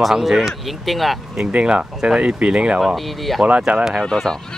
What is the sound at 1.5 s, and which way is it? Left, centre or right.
Speech, right.